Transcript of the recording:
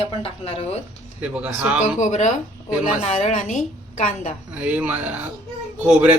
आपण टाकणार आहोत. हे बघा, हा सुकं खोबरं, ओला नारळ आणि कांदा. हे खोबऱ्या.